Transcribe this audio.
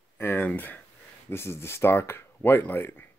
And this is the stock white light.